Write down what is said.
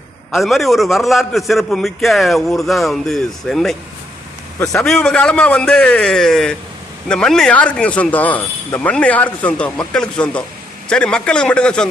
அது மாதிரி ஒரு வரலாற்று சிறப்பு மிக்க ஊர் தான் வந்து சென்னை. இப்போ சமீப காலமாக வந்து இந்த மண் யாருக்குங்க சொந்தம்? இந்த மண் யாருக்கு சொந்தம்? மக்களுக்கு சொந்தம். சரி, மக்களுக்கு மட்டும்தான் சொந்தம்.